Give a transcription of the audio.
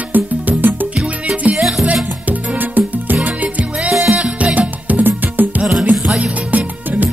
كي وليتي يا أختي، كي وليتي وأختي، راني خايف.